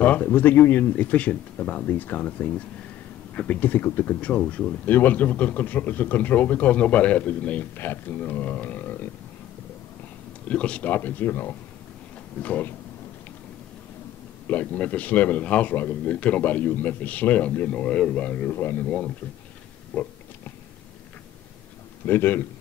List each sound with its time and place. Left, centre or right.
0.0 s speech: left
10.5 s speech: centre
14.5 s speech: left
22.0 s a man's voice: left